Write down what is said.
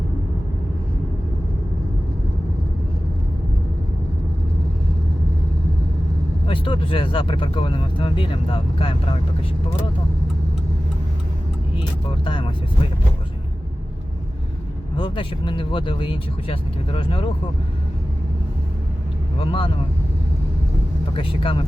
Ось тут вже за припаркованим автомобілем, да, вмикаємо правий показчик повороту і повертаємося в своє положення. Головне, щоб ми не вводили інших учасників дорожнього руху в оману показчиками.